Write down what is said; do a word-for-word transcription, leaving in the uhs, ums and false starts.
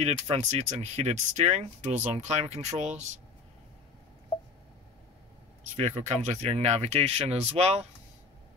Heated front seats and heated steering, dual zone climate controls. This vehicle comes with your navigation as well.